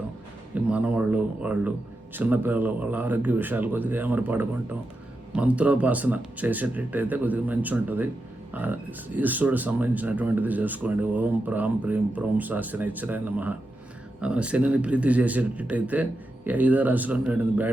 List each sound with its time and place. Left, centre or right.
0.7 s speech: centre